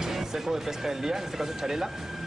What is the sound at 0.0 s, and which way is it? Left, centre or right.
Speech, centre.